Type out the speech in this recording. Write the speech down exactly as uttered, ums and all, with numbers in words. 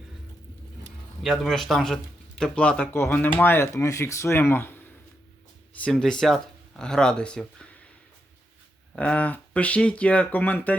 Я думаю, що там вже тепла такого немає, тому фіксуємо сімдесят градусів. Е, Пишіть е, коментарі.